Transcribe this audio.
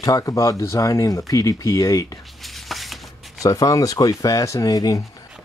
Talk about designing the PDP-8. So I found this quite fascinating.